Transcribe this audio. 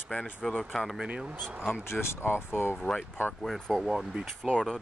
Spanish Villa Condominiums. I'm just off of Wright Parkway in Fort Walton Beach, Florida.